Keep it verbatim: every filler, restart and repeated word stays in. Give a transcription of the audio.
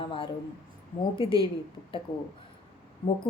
వారు మోపిదేవి పుట్టకు మొక్కు.